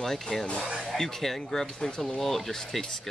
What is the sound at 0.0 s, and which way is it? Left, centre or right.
Speech, centre.